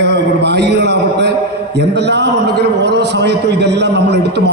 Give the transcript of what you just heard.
ബാഗുകളാവട്ടെ, എന്തെല്ലാം ഉണ്ടെങ്കിലും ഓരോ സമയത്തും ഇതെല്ലാം നമ്മൾ എടുത്തു.